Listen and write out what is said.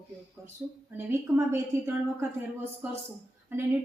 ઉપયોગ કરશું અને વીકમાં 2થી 3 વખત હેર વોશ કરશું અને.